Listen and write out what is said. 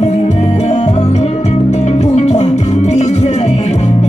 Rivera junto a DJ.